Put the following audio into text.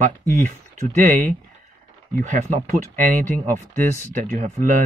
But if today you have not put anything of this that you have learned